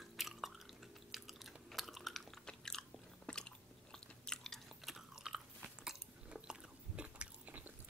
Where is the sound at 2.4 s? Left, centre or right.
Centre.